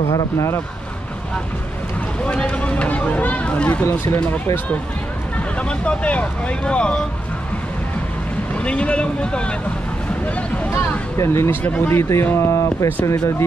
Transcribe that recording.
Harap na harap. Nandito lang sila nakapwesto. Naman to, Teo. Kay ko. Kunin nyo na lang po to. Yan, linis na po dito yung pwesto nila.